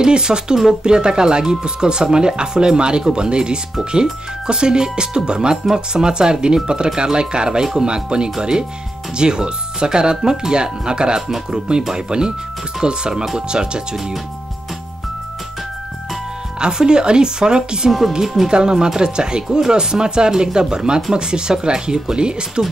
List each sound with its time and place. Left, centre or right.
0.0 s speech: right
16.5 s speech: right
18.2 s speech: centre
18.5 s speech: right